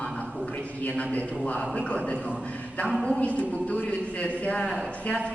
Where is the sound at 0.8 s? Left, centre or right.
Left.